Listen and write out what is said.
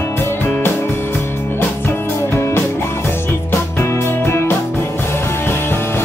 That's her friend, now she's gone forever.